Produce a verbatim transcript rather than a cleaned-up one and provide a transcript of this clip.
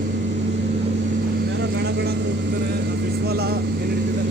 ಯಾರೋ ಬೇಡ ಬೇಡ ಅಂತ ಹೋಗ್ತಾರೆ. ಫಿಶ್ ವಾಲ ಏನು ನಡೀತಿದೆ.